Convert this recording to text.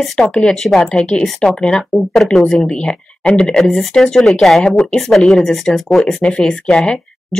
इस स्टॉक के लिए अच्छी बात है कि इस स्टॉक ने ना ऊपर क्लोजिंग दी है एंड रेजिस्टेंस जो लेके आया है वो इस वाली रेजिस्टेंस को इसने फेस किया है।